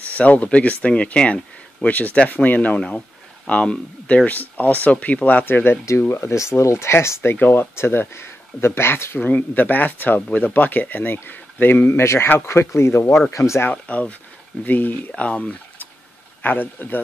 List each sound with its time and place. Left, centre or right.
0.1 s speech: left
3.4 s speech: centre
4.3 s speech: left
5.4 s speech: left
5.9 s speech: left
7.3 s speech: left
7.7 s speech: left
9.2 s speech: left
11.9 s speech: left
13.7 s speech: left
15.0 s speech: left
16.4 s speech: left